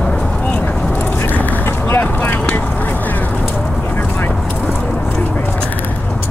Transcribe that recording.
Last violation right there. Never mind.